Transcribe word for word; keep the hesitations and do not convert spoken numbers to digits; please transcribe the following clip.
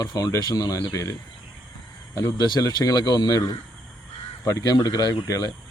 Foundation എന്നാണ് അതിന്റെ പേര്. അതിന്റെ ഉദ്ദേശ ലക്ഷ്യങ്ങളൊക്കെ ഒന്നേ ഉള്ളൂ, പഠിക്കാൻ മിടുക്കരായ കുട്ടികളെ.